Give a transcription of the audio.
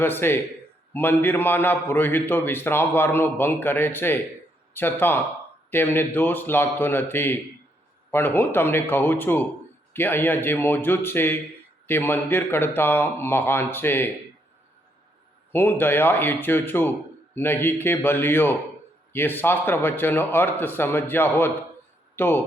દિવસે મંદિરમાંના પુરોહિતો વિશ્રામવારનો ભંગ કરે છે, છતાં તેમને દોષ લાગતો નથી. પણ હું તમને કહું છું કે અહીંયા જે મોજૂદ છે તે મંદિર કરતાં મહાન છે. હું દયા ઈચ્છું છું, નહીં કે બલિઓ, એ શાસ્ત્ર વચનનો અર્થ સમજ્યા હોત તો.